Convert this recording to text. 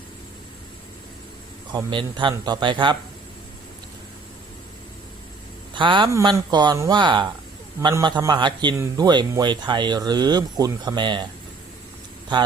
คอมเมนต์ท่านต่อไปครับ ถามมันก่อนว่ามันมาทำมาหากินด้วยมวยไทยหรือกุนขแมร์ ถ้า